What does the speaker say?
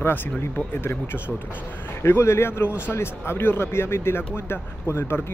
Racing, Olimpo, entre muchos otros. El gol de Leandro González abrió rápidamente la cuenta cuando el partido